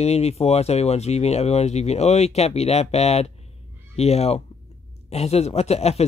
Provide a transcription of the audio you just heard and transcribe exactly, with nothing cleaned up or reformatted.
Before, so everyone's leaving, everyone's leaving. Oh, it can't be that bad. You know. And it says, what the F is